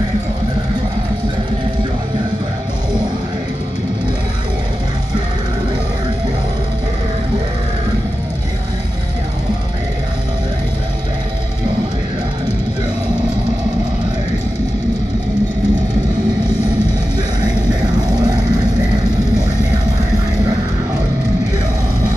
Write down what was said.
(no speech)